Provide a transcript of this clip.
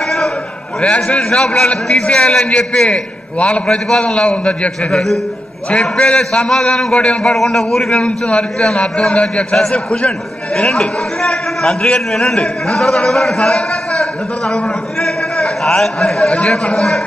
Ration షాపులను తీసేయాలని చెప్పి వాళ్ళ ప్రతిపాదనలా ఉంది అధ్యక్ష. ఇది చెప్పేది సమాధానం కూడా వినపడకుండా ఊరికి నుంచి అరిస్తే అని అర్థం ఉంది అధ్యక్ష. కాసేపు కూర్చోండి, వినండి, మంత్రి గారిని వినండి. అధ్యక్ష.